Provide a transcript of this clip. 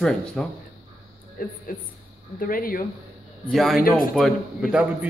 Strange, no? It's the radio. Yeah, I know, but that would be.